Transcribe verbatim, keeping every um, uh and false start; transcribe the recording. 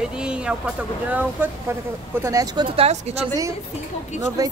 O porta-algodão, porta-cotonete, quanto tá esse kitzinho? noventa e cinco o kit.